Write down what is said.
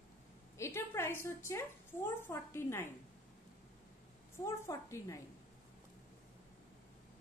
এটা প্রাইস হচ্ছে 449, 449।